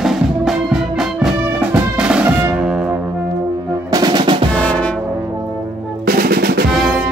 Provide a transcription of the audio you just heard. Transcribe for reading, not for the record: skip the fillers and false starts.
(no speech)